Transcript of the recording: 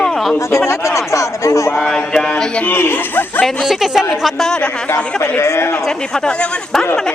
เหรอนี่มันเล็กหน่อย ครูบาอาจารย์ที่ เป็น Citizen Reporter นะคะตอนนี้ก็เป็น Citizen Reporter บ้านมันเล็ก.